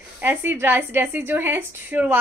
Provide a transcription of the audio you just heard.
ऐसी ड्रेसेस जो है शुरुआत।